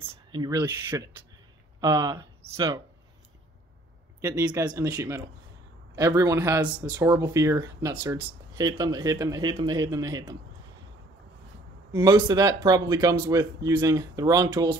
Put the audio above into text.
And you really shouldn't. So, get these guys in the sheet metal. Everyone has this horrible fear, nutserts. Hate them, they hate them, they hate them, they hate them, they hate them. Most of that probably comes with using the wrong tools.